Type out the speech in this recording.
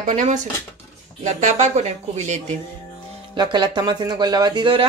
Ponemos la tapa con el cubilete. Los que la estamos haciendo con la batidora.